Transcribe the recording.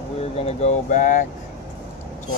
We're gonna go back to